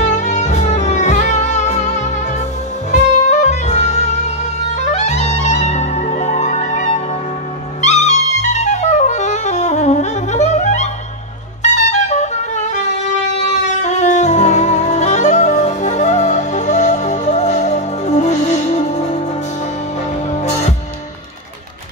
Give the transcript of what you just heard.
(no speech)